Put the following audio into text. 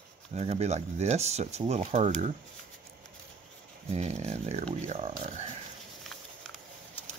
And they're going to be like this, so it's a little harder. And there we are.